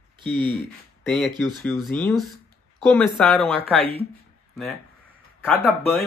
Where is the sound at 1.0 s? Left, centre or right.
Centre.